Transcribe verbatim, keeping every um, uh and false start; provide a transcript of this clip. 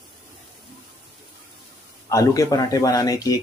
आलू के पराठे बनाने की एक।